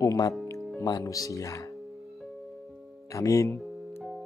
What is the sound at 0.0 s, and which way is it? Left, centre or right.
Speech, left.